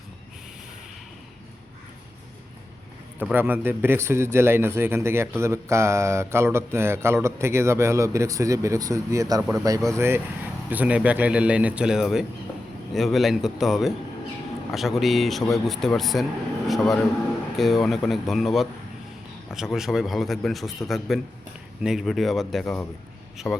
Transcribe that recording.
তারপরে আপনাদের ব্রেক সুইচের যে লাইন আছে, এখান থেকে একটা যাবে কালোটার থেকে যাবে হলো ব্রেক সুইচে, ব্রেক সুইচ দিয়ে তারপরে বাইপাস হয়ে পিছনে ব্যাকলাইটের লাইনে চলে যাবে। এভাবে লাইন করতে হবে। আশা করি সবাই বুঝতে পারছেন। সবারকে অনেক অনেক ধন্যবাদ। আশা করি সবাই ভালো থাকবেন, সুস্থ থাকবেন। নেক্সট ভিডিও আবার দেখা হবে। সবাই।